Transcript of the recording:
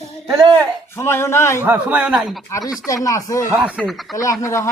তাহলে সময়ও নাই। হ্যাঁ, সময়ও নাই। আর স্ট্যাক না আছে। হ্যাঁ, আছে। তাহলে আপনারা।